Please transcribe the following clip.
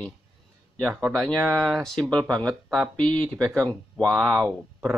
Ya, kotaknya simple banget tapi dipegang wow, berat.